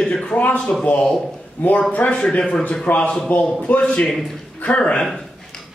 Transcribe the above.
Across the bulb, more pressure difference across the bulb pushing current.